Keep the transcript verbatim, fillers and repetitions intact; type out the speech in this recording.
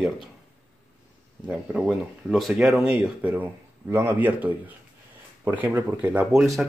Abierto. Ya, pero bueno, lo sellaron ellos, pero lo han abierto ellos. Por ejemplo, porque la bolsa.